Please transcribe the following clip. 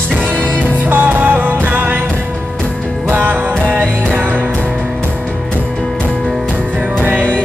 Sleep all night while they're young. The way.